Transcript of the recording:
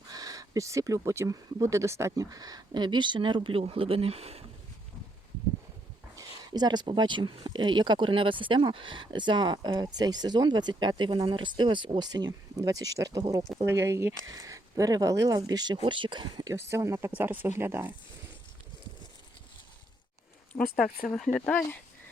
Підсиплю, потім буде достатньо. Більше не роблю глибини. І зараз побачимо, яка коренева система за цей сезон, 25-й, вона наростила з осені 24-го року, коли я її перевалила в більший горщик. І ось це вона так зараз виглядає. Ось так це виглядає.